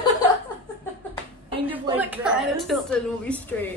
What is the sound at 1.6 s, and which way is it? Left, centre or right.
A woman's voice, centre.